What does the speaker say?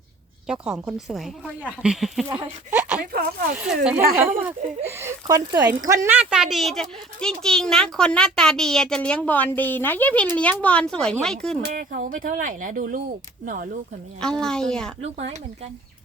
เจ้าของคนสวย ยายไม่พร้อมออกสื่อยาย คนสวย คนหน้าตาดีจะจริง ๆ นะ คนหน้าตาดีอะจะเลี้ยงบอลดีนะยายพินเลี้ยงบอลสวยไม่ขึ้น แม่เขาไม่เท่าไหร่นะ ดูลูกหน่อลูกค่ะแม่ อะไรอะ ลูกไม้เหมือนกัน